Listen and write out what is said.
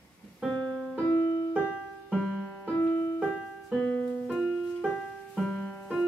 (no speech)